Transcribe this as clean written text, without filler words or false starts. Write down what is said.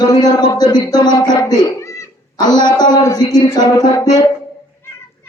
জমিনের মধ্যে বিদ্যমান থাকবে, আল্লাহ তাআলার জিকির চালু থাকবে।